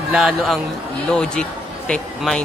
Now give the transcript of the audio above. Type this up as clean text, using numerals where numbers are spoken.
Lalo ang Logitech.